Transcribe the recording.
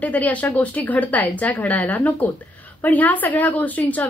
कुठेतरी अशा गोष्टी घडतायत ज्या घडायला नकोत. पण ह्या सगळ्या गोष्टींच्या